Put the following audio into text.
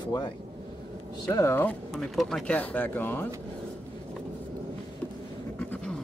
Away. So let me put my cap back on.